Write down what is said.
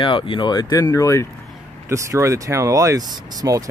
Out, you know, it didn't really destroy the town. A lot of these small